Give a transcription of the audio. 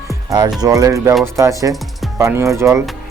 আর জলের ব্যবস্থা আছে, পানীয় জল।